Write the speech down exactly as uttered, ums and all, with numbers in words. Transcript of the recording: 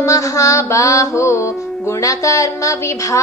महाबाहो गुणकर्म विभा।